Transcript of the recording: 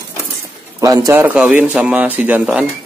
Lancar kawin sama si jantan.